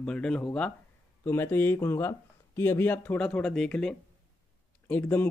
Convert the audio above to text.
Burden होगा। तो मैं तो यही कहूँगा कि अभी आप थोड़ा थोड़ा देख लें, एकदम।